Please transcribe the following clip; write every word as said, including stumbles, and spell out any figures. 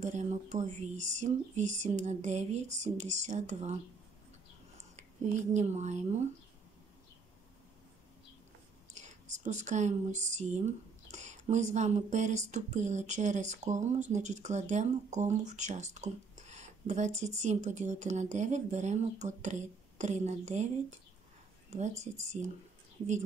Беремо по вісім, вісім на дев'ять, сімдесят два. Віднімаємо, спускаємо сім. Ми з вами переступили через кому, значить кладемо кому в частку. двадцять сім поділити на дев'ять беремо по три. три на дев'ять, двадцять сім.